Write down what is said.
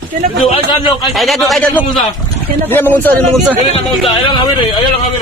Ay gadlok, ay gadlok. Ay gadlok. Di na mangunsa, di mangunsa. Dili na mangunsa. Ay lang hawiri, ay lang hawiri.